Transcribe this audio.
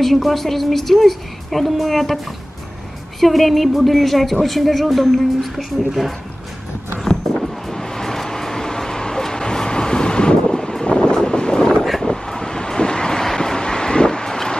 Очень классно разместилась. Я думаю, я так все время и буду лежать. Очень даже удобно, я вам скажу, ребят.